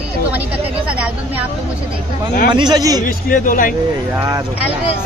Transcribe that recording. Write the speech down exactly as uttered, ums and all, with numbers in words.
Tony Kakkar के साथ album में आप लोग मुझे देखें। मनीषा जी। के लिए दो लाइन। अरे यार। एल्विश।